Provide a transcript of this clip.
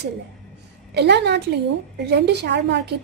இல்லை. எல்லா நாட்டிலையும் ரெண்டு ஷேர் மார்க்கெட்.